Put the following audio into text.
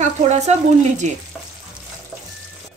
आप थोड़ा सा भून लीजिए।